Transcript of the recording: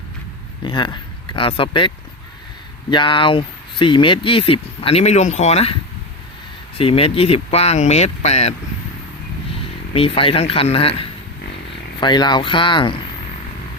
นี่ฮะสเปค ยาว4เมตร20 อันนี้ไม่รวมคอนะ4เมตร20 กว้างเมตร8มีไฟทั้งคันนะฮะ ไฟราวข้าง